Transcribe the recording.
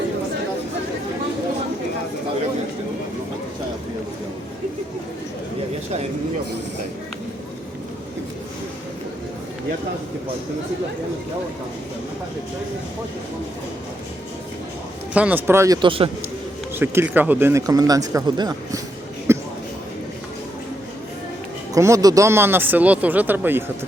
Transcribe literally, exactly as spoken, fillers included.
Я, я, я, я не буду. Я кажу, типу, ти наскільки охуєнно кльово, кажу, це. Вона каже, якщо я не захочеш, вона Та насправді то ще, ще кілька годин і комендантська година. Кому додому на село, то вже треба їхати.